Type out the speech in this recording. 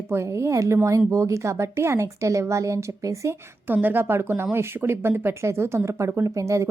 అయిపోయాయి. Early morning Bhogi కాబట్టి ఆ నెక్స్ట్ డే లేవాలి అని చెప్పేసి తొందరగా పడుకున్నాము. యశ్ కూడా ఇబ్బంది పెట్టలేదు, తొందరగా పడుకుండిపోయింది. అది.